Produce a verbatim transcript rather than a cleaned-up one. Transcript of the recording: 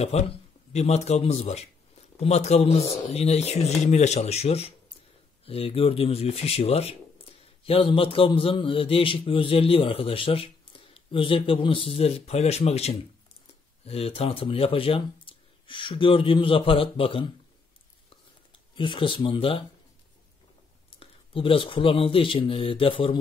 Yapan bir matkabımız var. Bu matkabımız yine iki yüz yirmi ile çalışıyor. Ee, gördüğümüz gibi fişi var. Yalnız matkabımızın değişik bir özelliği var arkadaşlar. Özellikle bunu sizlerle paylaşmak için e, tanıtımını yapacağım. Şu gördüğümüz aparat, bakın üst kısmında bu biraz kullanıldığı için e, deforme.